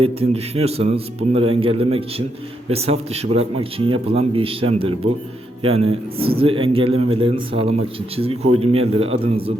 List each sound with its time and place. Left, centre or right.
0.0 s a man's voice: right